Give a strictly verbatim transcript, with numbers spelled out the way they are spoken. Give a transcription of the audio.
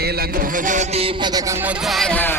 గృహజ్యోతి పథకము ద్వారా.